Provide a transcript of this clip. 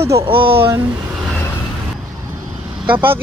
Doon. Kapag